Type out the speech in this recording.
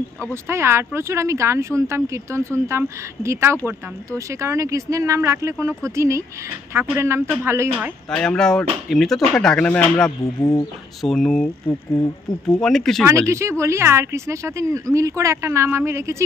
অবস্থায়। আর প্রচুর আমি গান শুনতাম, কীর্তন শুনতাম, গীতাও পড়তাম। তো সে কারণে কৃষ্ণের নাম রাখলে কোনো ক্ষতি নেই, ঠাকুরের নাম তো ভালোই হয়। তাই আমরা এমনিতে তো ওকে ডাক নামে আমরা বুবু, সোনু, পুকু, পুপু অনেক কিছুই বলি। আর কৃষ্ণের সাথে মিল করে একটা নাম আমি রেখেছি।